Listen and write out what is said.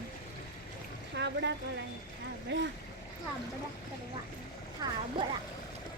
થાબડા કરવાની, થાબડા, થાબડા કરવા, થાબડા.